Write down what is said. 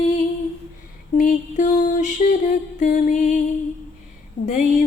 నిర్దోష రక్తమే.